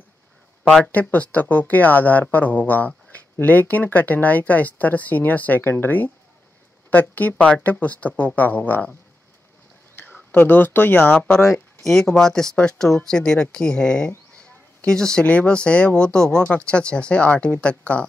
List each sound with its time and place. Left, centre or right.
0.7 s speech: centre
0.9 s speech: left
5.6 s speech: left
9.9 s speech: left
11.5 s speech: centre
15.2 s speech: left